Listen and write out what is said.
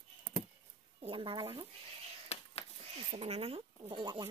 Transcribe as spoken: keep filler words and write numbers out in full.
ये लंबा वाला है, इसे बनाना है। यहाँ।